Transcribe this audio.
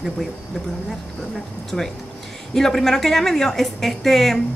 Le puedo hablar sobre esto. Y lo primero que ella me dio es este.